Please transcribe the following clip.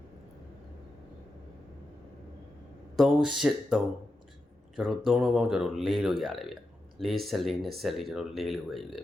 383ကျွန်တော်3လုံးပေါင်းကျွန်တော်4လို့ရတယ်ဗျ။44 24ကျွန်တော်4လို့ပဲယူတယ်။